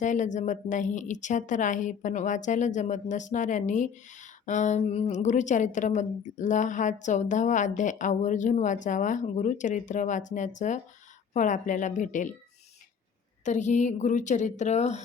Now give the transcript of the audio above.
वाचायला जमत नाही, इच्छा तर आहे पण वाचायला जमत नसणाऱ्यांनी गुरुचरित्रामधला हा 14वा अध्याय आवर्जून वाचावा. गुरुचरित्र वाचण्याचं फळ आपल्याला भेटेल. तर ही गुरुचरित्र.